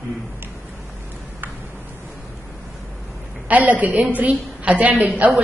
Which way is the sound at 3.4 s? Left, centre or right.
Right.